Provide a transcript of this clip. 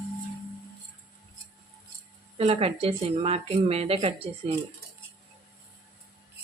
ఇలా కట్ చేసేయండి, మార్కింగ్ మీదే కట్ చేసేయండి.